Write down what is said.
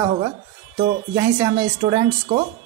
होगा। तो यहीं से हमें स्टूडेंट्स को।